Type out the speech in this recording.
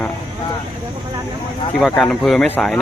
ที่ว่าการอำเภอแม่สาย